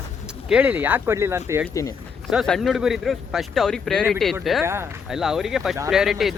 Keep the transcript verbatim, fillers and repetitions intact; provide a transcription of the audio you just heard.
ಕೇಳಿಲ್ಲ, ಯಾಕೆ ಕೊಡ್ಲಿಲ್ಲ ಅಂತ ಹೇಳ್ತೀನಿ. ಸೊ ಸಣ್ಣ ಹುಡುಗರಿದ್ರು, ಫಸ್ಟ್ ಅವ್ರಿಗೆ ಪ್ರಯಾರಿಟಿ ಇತ್ತು. ಅಲ್ಲ, ಅವರಿಗೆ ಫಸ್ಟ್ ಪ್ರಯಾರಿಟಿ.